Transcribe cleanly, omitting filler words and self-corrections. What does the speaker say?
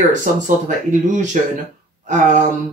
Some sort of an illusion.